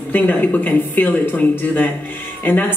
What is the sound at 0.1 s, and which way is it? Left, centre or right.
A man's voice, left.